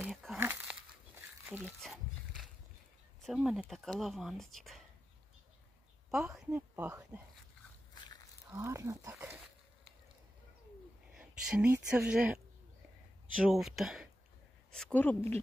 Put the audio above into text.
Яка. Дивіться. Це в мене така лавандочка. Пахне, пахне. Гарно так. Пшениця вже жовта. Скоро будуть.